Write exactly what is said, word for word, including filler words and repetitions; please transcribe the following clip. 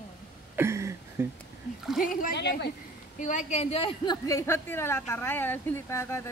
Igual que, igual que yo, no, que yo tiro la atarraya, la Cindy está atrás de